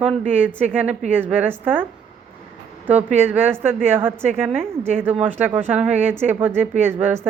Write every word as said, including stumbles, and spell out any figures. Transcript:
এখন দিয়েছি এখানে পেঁয়াজ বেরেস্তা। তো পেঁয়াজ বেরেস্তা দেওয়া হচ্ছে এখানে, যেহেতু মশলা কষানো হয়ে গেছে, এরপর যে পেঁয়াজ বেরেস্তা।